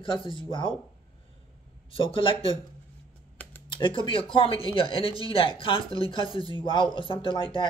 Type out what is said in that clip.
Cusses you out. So collective, it could be a karmic in your energy that constantly cusses you out or something like that.